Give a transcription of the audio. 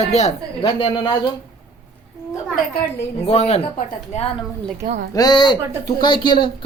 गंध्यानं ना अजून कपडे काढले हिने गोंगण. सगळे कपाटातले आण म्हणलं की हो. ए, तू काय केलं?